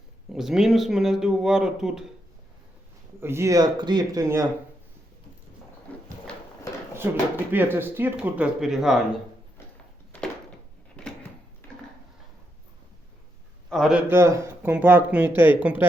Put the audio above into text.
З мінусу мене здивувало, тут є кріплення, щоб закріпити стірку для зберігання. Але для компактної.